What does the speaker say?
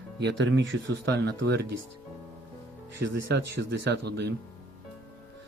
Я термічу цю сталь на твердість 60-61.